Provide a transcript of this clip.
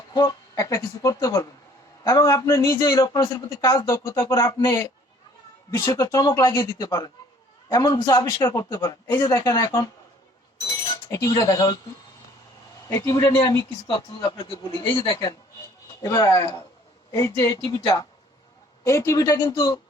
একটা কিছু করতে পারবেন এবং আপনি নিজে ইলেকট্রনিক্সের প্রতি কাজ দক্ষতা করে আপনি বিশ্বকে চমক লাগিয়ে দিতে পারেন, এমন কিছু আবিষ্কার করতে পারেন। এই যে দেখেন, এখন এই টিভিটা দেখাও একটু। এই টিভিটা নিয়ে আমি কিছু তথ্য আপনাকে বলি। এই যে দেখেন, এবার এই যে এই টিভিটা কিন্তু।